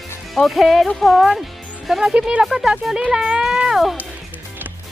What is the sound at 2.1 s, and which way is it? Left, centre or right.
Speech, right.